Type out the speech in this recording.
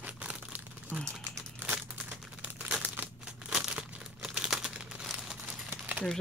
There's